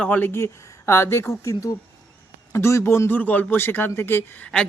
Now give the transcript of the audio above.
হলে গিয়ে দেখুক। কিন্তু দুই বন্ধুর গল্প, সেখান থেকে এক।